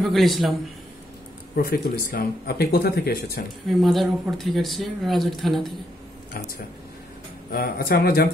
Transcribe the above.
রফিকুল ইসলাম। রফিকুল ইসলাম, আপনি কোথা থেকে এসেছেন? আমি মাদারীপুর থেকে এসেছি, রাজৈর থানা থেকে। আচ্ছা, আচ্ছা, আমরা জানতে